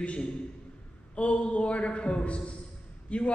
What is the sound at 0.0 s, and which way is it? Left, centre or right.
A woman's voice, left.